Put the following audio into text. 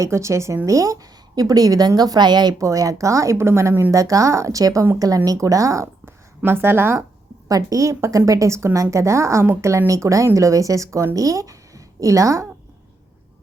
వచ్చేసింది. ఇప్పుడు ఈ విధంగా ఫ్రై అయిపోయాక ఇప్పుడు మనం ఇందాక చేప ముక్కలన్నీ కూడా మసాలా పట్టి పక్కన పెట్టేసుకున్నాం కదా, ఆ ముక్కలన్నీ కూడా ఇందులో వేసేసుకోండి. ఇలా.